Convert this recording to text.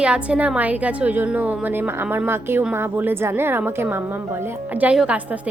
আছে না মায়ের কাছে, ওই জন্য মানে আমার মাকেও মা বলে জানে আর আমাকে মাম্মাম বলে। আর যাই হোক, আস্তে আস্তে।